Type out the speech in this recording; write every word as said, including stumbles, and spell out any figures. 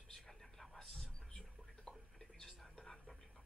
Pisikal niyang lawas sa puso ng politiko nga depensa sa tanan-tanan problema.